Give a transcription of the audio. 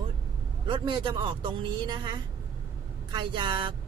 รถเมล์จะมาออกตรงนี้นะคะ ใครจะ